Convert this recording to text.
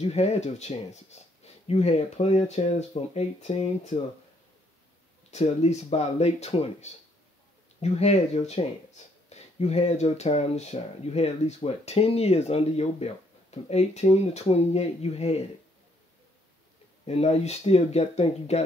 You had your chances. You had plenty of chances from 18 to at least about late 20s. You had your chance. You had your time to shine. You had at least, what, 10 years under your belt. From 18 to 28, you had it. And now you still think you got